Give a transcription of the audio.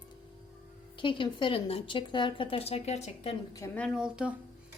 Kekim fırından çıktı arkadaşlar. Gerçekten mükemmel oldu.